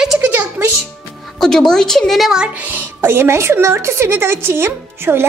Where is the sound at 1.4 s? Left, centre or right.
Centre.